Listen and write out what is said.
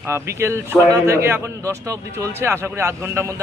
বিকেল 6টা থেকে এখন 10টা অবধি চলছে। আশা করি আধ ঘন্টার মধ্যে।